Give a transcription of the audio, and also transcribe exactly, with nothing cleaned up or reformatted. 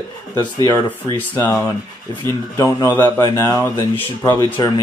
That's the art of freestyle, and if you don't know that by now, then you should probably turn me.